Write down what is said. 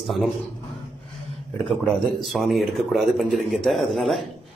ஸ்தானம் எடுக்கக்கூடாது, சுவாமியை எடுக்கக்கூடாது பஞ்சலிங்கத்தை. அதனால